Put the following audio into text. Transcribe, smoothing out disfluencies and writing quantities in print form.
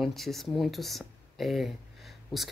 Antes, muitos, os